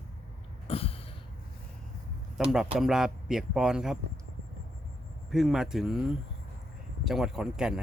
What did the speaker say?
ตำรับตำราเปียกปอนครับ เพิ่งมาถึง จังหวัดขอนแก่น